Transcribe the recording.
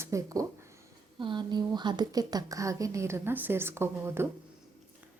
ಬೇಕು. ನೀವು ಅದಕ್ಕೆ ತಕ್ಕ ಹಾಗೆ ನೀರನ್ನು ಸೇರಿಸ್ಕೋಬಹುದು.